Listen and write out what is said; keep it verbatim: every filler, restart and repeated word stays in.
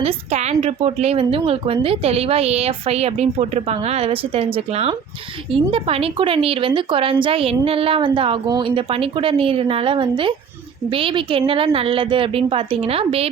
வந்து ஸ்கேன் ரிப்போர்ட்லேயே வந்து உங்களுக்கு வந்து தெளிவாக ஏஎஃப்ஐ அப்படின்னு போட்டிருப்பாங்க. அதை வச்சு தெரிஞ்சுக்கலாம். இந்த பனிக்குட நீர் வந்து குறைஞ்சா என்னெல்லாம் வந்து ஆகும், இந்த பனிக்குட நீர்னால வந்து பேபிக்கு என்னெல்லாம் நல்லது அப்படின்னு பார்த்தீங்கன்னா, பேபி.